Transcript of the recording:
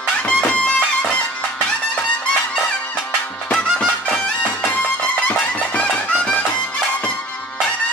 (no speech)